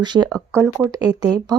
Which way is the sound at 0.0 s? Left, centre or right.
Centre.